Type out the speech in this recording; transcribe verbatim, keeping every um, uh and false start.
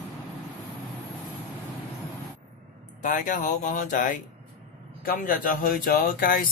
大家好，我康仔，今日就去咗街。